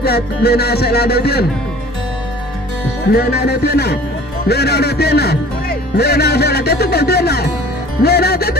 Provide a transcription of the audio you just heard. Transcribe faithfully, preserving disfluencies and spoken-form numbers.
Người nào sẽ là đầu tiên? Người nào đầu tiên nào? Người nào đầu tiên nào? Người nào sẽ là kết thúc đầu tiên nào? Người nào kết thúc?